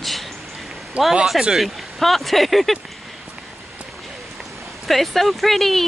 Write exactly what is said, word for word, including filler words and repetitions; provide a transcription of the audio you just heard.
While it's empty. Part two. Part two. But it's so pretty.